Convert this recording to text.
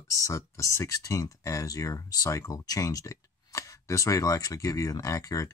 Set the 16th as your cycle change date. This way it'll actually give you an accurate